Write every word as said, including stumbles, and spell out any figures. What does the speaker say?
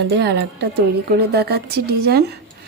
আর একটা তৈরি করে দেখাচ্ছি ডিজাইন।